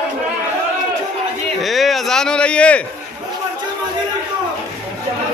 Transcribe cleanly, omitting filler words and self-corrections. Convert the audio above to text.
ए अजान हो रही है।